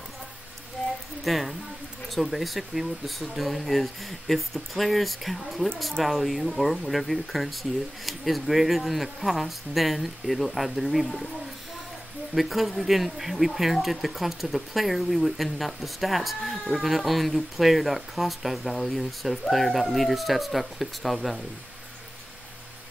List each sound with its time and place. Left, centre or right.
0.8 s a sound: centre
1.2 s speech: centre
12.4 s speech: centre